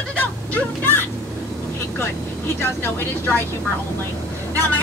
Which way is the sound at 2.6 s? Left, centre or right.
Left.